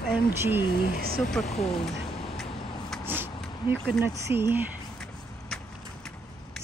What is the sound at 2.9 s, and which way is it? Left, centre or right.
Speech, centre.